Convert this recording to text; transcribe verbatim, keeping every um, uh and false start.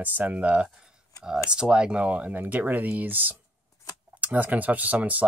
Send the uh, Stalagmo and then get rid of these. That's going to special summon.